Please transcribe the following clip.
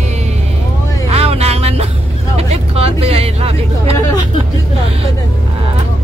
อ้าวนางนั้น คอเตือยเราอีก